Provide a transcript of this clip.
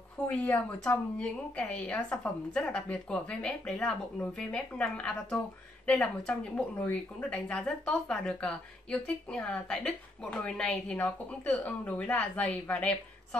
Khui một trong những cái sản phẩm rất là đặc biệt của VMF, đấy là bộ nồi VMF 5 Avato. Đây là một trong những bộ nồi cũng được đánh giá rất tốt và được yêu thích tại Đức. Bộ nồi này thì nó cũng tương đối là dày và đẹp. So